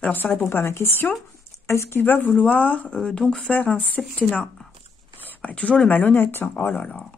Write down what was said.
Alors, ça répond pas à ma question. Est-ce qu'il va vouloir donc faire un septennat? Ouais, toujours le malhonnête. Hein. Oh là là.